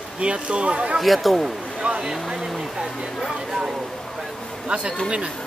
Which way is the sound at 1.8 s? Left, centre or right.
Right.